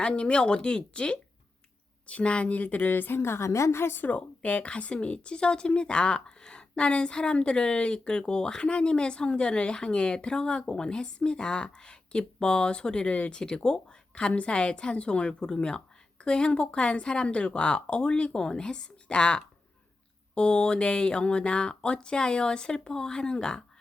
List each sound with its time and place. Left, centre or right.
0.0 s a woman's voice: left
2.8 s a woman's voice: left
4.0 s a woman's voice: left; by 23.6 s centre